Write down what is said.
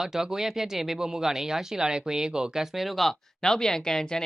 ဒေါ်ကိုရဲ့ဖြတ်တင်ပေးပို့မှုကနေရရှိလာတဲ့ခွင့်ရေးကိုကက်စမီရိုကနောက်ပြန်ကန်ချမ်း